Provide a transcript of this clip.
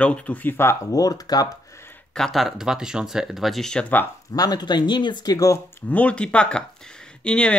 Road to FIFA World Cup Katar 2022. Mamy tutaj niemieckiego multipaka. I nie wiem,